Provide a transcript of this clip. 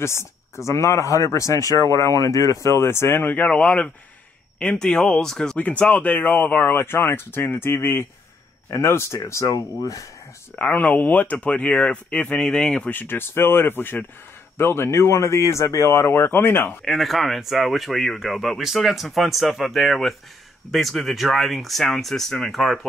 Just because I'm not 100% sure what I want to do to fill this in. We've got a lot of empty holes because we consolidated all of our electronics between the TV and those two. So I don't know what to put here, if anything, if we should just fill it, if we should build a new one of these, that'd be a lot of work. Let me know in the comments which way you would go. But we still got some fun stuff up there with basically the driving sound system and CarPlay.